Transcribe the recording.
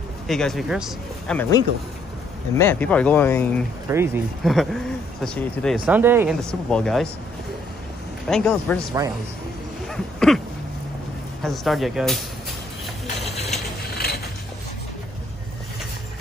Hey guys, me Chris. I'm at Lincoln. And man, people are going crazy. Especially today is Sunday and the Super Bowl, guys. Bengals versus Rams. Hasn't started yet, guys.